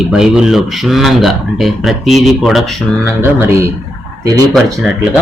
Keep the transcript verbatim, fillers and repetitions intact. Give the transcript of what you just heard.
బైబిల్లో క్షుణ్ణంగా, అంటే ప్రతిదీ కూడా క్షుణ్ణంగా మరి తెలియపరిచినట్లుగా.